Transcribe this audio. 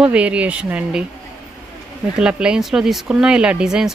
Variation అండి. మీకు ఇలా ప్లెయిన్స్లో తీసుకున్నా, ఇలా డిజైన్స్.